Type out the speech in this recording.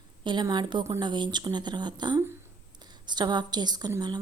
ఇలా మాడిపోకుండా వేయించుకున్న తర్వాత స్టవ్ ఆఫ్ చేసుకొని మళ్ళీ.